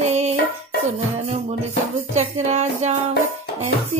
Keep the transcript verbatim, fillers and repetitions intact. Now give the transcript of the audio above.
सुनरन मुनि सब चकरा जावे ऐसी।